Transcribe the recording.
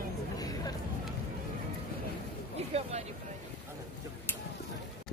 Не говори про них.